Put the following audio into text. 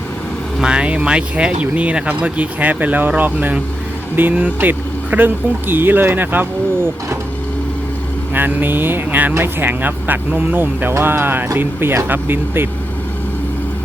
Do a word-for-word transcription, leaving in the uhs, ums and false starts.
ไม้ไม้แคะอยู่นี่นะครับ เมื่อกี้แคะไปแล้วรอบหนึ่งดินติดครึ่งปุ้งกีเลยนะครับโอ้ งานนี้งานไม่แข็งครับ ตักนุ่มๆ แต่ว่าดินเปียกครับดินติด